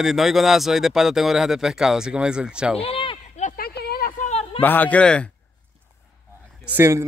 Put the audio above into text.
No oigo nada, soy de palo, tengo orejas de pescado, así como dice el chavo. Mira, lo están queriendo sobornar. ¿Vas a creer? Sí.